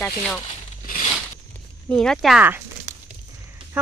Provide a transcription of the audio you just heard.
จ้าพี่น้อง นี่เนาะจ้า